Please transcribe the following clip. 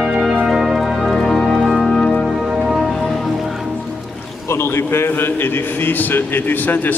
Au nom du Père et du Fils et du Saint-Esprit.